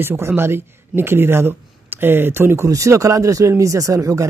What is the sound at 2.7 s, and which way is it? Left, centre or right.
Speech, right.